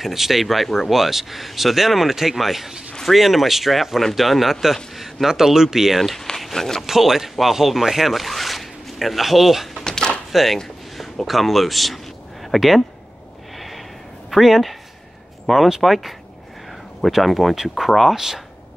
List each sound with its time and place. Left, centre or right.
0.0 s speech: centre
5.9 s speech: centre
6.3 s a sound: centre
6.9 s speech: centre
9.8 s door: centre
10.3 s speech: centre
13.6 s a sound: centre
14.3 s speech: centre